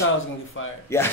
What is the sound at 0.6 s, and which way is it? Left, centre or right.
Speech, left.